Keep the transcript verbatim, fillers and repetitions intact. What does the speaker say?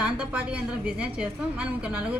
దాంతోపాటుగా ఇందులో బిజినెస్ చేస్తూ మనం ఇంకా నలుగురు.